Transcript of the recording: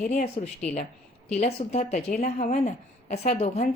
या सृष्टीला, तिलासुद्धा तजेला हवा ना, असा दोघांचा.